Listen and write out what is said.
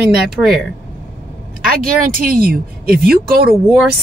That prayer. I guarantee you, if you go to war